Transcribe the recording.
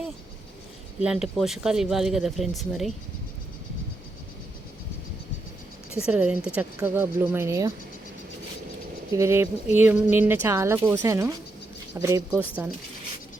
ఇలాంటి పోషకాలు ఇవ్వాలి కదా ఫ్రెండ్స్. మరి చూసారు కదా ఎంత చక్కగా బ్లూమ్ అయినాయో. ఇవి రేపు, నిన్న చాలా కోసాను, అవి రేపు కోస్తాను.